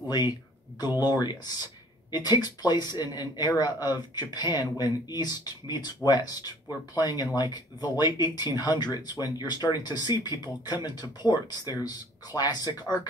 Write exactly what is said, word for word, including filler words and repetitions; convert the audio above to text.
Glorious. It takes place in an era of Japan when East meets West. We're playing in like the late eighteen hundreds when you're starting to see people come into ports. There's classic architecture.